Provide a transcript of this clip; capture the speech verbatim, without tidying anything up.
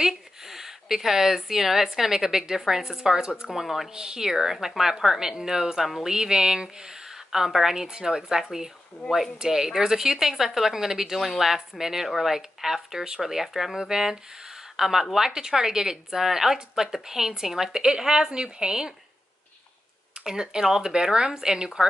Week, because, you know, that's gonna make a big difference as far as what's going on here. Like, my apartment knows I'm leaving, um, but I need to know exactly what day. There's a few things I feel like I'm gonna be doing last minute or like after, shortly after I move in. Um, I'd like to try to get it done. I like to, like the painting, like the, it has new paint in, in all the bedrooms and new carpet.